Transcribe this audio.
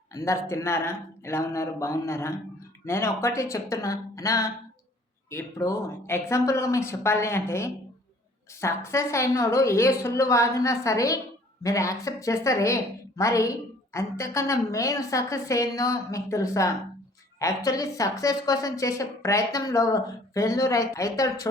అందరు తిన్నారా? ఎలా ఉన్నారు? బాగున్నారా? నేను ఒక్కటి చెప్తున్నా అన్నా, ఇప్పుడు ఎగ్జాంపుల్గా మీకు చెప్పాలి అంటే, సక్సెస్ అయినోడు ఏ సొల్లు వాగినా సరే మీరు యాక్సెప్ట్ చేస్తారే. మరి అంతకన్నా మెయిన్ సక్సెస్ ఏందో మీకు తెలుసా? యాక్చువల్లీ సక్సెస్ కోసం చేసే ప్రయత్నంలో ఫెయిల్యూర్ అవుతాడు.